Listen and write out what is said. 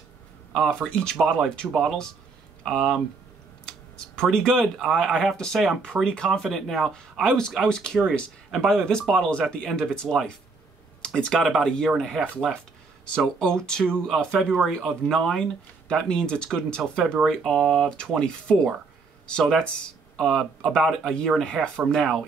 For each bottle. I have two bottles. It's pretty good. I have to say, I'm pretty confident now. I was curious. And by the way, this bottle is at the end of its life. It's got about a year and a half left. So 02, February of 9, that means it's good until February of 24. So that's about a year and a half from now.